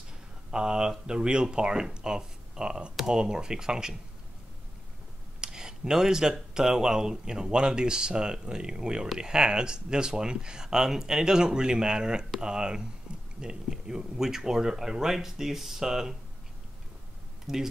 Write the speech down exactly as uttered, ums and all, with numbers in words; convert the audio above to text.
uh, the real part of uh, holomorphic function. Notice that, uh, well, you know, one of these uh, we already had, this one, um, and it doesn't really matter uh, which order I write these, uh, these.